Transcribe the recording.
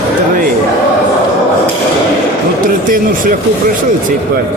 3. Ну, третину шляху пройшли в цій партії.